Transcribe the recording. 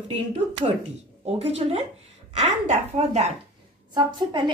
15 to 30. Okay children, and for that सबसे पहले।